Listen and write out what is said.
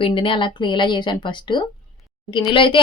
పిండిని అలా క్లేలా చేశాను ఫస్ట్. గిన్నెలో అయితే.